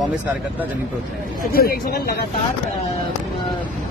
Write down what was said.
कांग्रेस कार्यकर्ता जमीन पर उतरेंगे। एक सवाल लगातार।